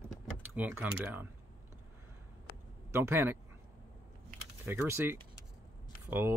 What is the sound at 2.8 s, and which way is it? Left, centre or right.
Speech, centre.